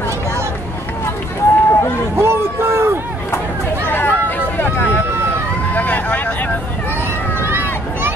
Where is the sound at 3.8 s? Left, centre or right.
Left.